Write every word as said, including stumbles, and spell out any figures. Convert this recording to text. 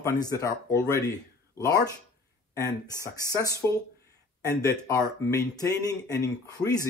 Companies that are already large and successful and that are maintaining and increasing.